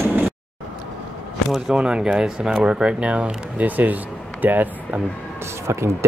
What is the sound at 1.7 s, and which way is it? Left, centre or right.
Speech, centre.